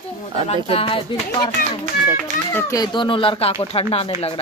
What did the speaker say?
और देखिए देखिए दोनों लड़का को ठंडा नहीं लग रहा।